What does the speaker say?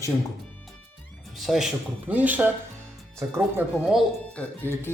Начинку. Все, що крупніше, це крупний помол, який.